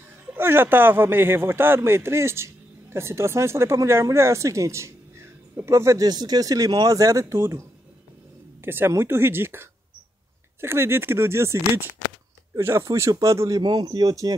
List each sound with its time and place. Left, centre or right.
0.4 s speech: right
6.0 s speech: right
7.3 s speech: right
13.6 s speech: right